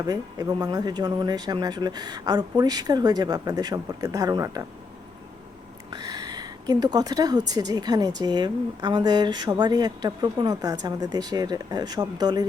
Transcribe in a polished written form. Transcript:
এবং বাংলাদেশের জনগণের সামনে আসলে আরও পরিষ্কার হয়ে যাবে আপনাদের সম্পর্কে ধারণাটা। কিন্তু কথাটা হচ্ছে যে এখানে যে আমাদের সবারই একটা প্রবণতা আছে, আমাদের দেশের সব দলেরই।